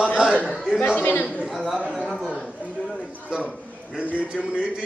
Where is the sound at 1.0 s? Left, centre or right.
Left.